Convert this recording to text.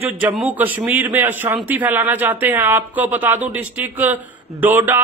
जो जम्मू कश्मीर में अशांति फैलाना चाहते हैं। आपको बता दूं, डिस्ट्रिक्ट डोडा।